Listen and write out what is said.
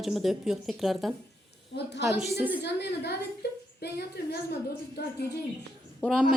Bacımı da öpüyor tekrardan. O Habişsiz. de canlı yayına davet ettim. Ben yatıyorum yazmadı. Orada daha geceymiş. Orhan.